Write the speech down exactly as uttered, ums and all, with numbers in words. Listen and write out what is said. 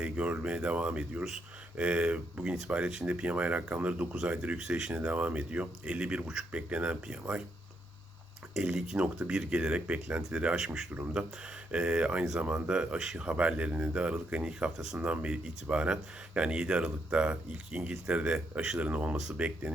Görmeye devam ediyoruz. E, bugün itibariyle Çin'de P M I rakamları dokuz aydır yükselişine devam ediyor. elli bir buçuk beklenen P M I elli iki nokta bir gelerek beklentileri aşmış durumda. Ee, aynı zamanda aşı haberlerinin de Aralık ayının ilk haftasından beri itibaren, yani yedi Aralık'ta ilk İngiltere'de aşıların olması bekleniyor.